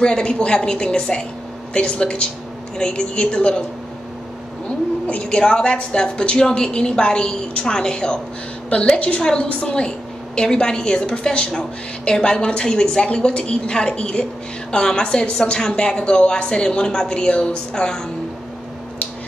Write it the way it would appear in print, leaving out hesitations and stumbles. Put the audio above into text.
Rare that people have anything to say. They just look at you. You know, you get the little, you get all that stuff, but you don't get anybody trying to help. But let you try to lose some weight. Everybody is a professional. Everybody want to tell you exactly what to eat and how to eat it. I said some time back ago, I said in one of my videos,